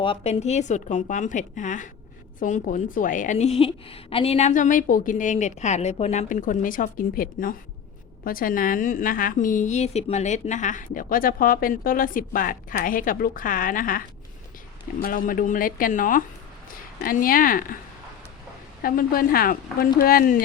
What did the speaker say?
ว่าเป็นที่สุดของความเผ็ดนะคะ ทรงผลสวย อันนี้น้ำจะไม่ปลูกกินเองเด็ดขาดเลยเพราะน้ำเป็นคนไม่ชอบกินเผ็ดเนาะ เพราะฉะนั้นนะคะมี 20 เมล็ดนะคะ เดี๋ยวก็จะเพาะเป็นต้นละ 10 บาทขายให้กับลูกค้านะคะ เดี๋ยวเรามาดูเมล็ดกันเนาะ อันเนี้ย ถ้าเพื่อนๆถามเพื่อนๆ